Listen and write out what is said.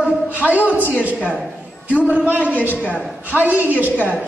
Հայոց երգը, Գյումրվա երգը, հայի երգը։